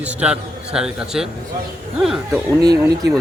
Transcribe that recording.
Registrar স্যারের কাছে। হ্যাঁ। তো উনি কি?